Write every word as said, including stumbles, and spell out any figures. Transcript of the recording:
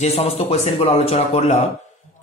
যে সমস্ত কোয়েশ্চেনগুলো আলোচনা করলাম।